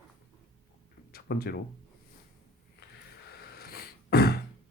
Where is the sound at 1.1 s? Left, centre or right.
Left.